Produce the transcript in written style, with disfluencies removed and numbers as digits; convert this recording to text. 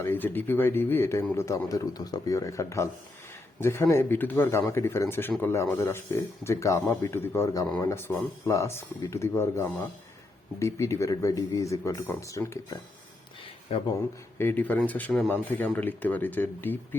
আর এই যে DP by DV, এটাই মূলত আমাদের ঊর্ধ্বতাপীয় রেখার ঢাল, যেখানে B to the power গামাকে differentiation করলে আমাদের আসবে যে gamma b to the power gamma minus one plus b to the power gamma dp divided by dv is equal to constant k prime। এবং এই ডিফারেন্সিয়েশনের মান থেকে আমরা লিখতে পারি যে ডিপি।